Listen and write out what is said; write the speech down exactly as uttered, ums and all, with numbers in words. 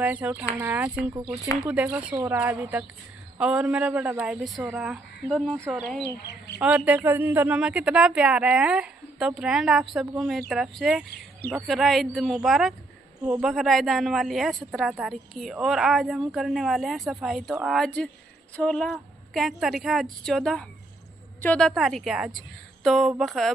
ऐसे उठाना है चिंकू को। चिंकू देखो सो रहा है अभी तक, और मेरा बड़ा भाई भी सो रहा, दोनों सो रहे हैं। और देखो इन दोनों में कितना प्यार है। तो फ्रेंड आप सबको मेरी तरफ से बकरा ईद मुबारक। वो बकरा ईद आने वाली है सत्रह तारीख की, और आज हम करने वाले हैं सफाई। तो आज सोलह क्या तारीख है, आज चौदह चौदह तारीख है आज। तो बक।